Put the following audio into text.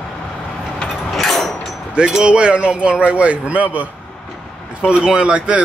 If they go away, I know I'm going the right way. Remember, it's supposed to go in like this.